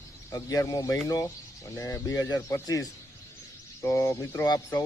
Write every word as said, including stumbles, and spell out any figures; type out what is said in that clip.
અગિયારમો મહિનો અને બે હજાર પચીસ. તો મિત્રો, આપ સૌ.